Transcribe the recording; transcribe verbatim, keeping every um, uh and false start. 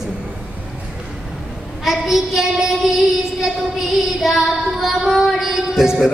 A ti que me diste tu vida, tu amor y tu Te esperamos.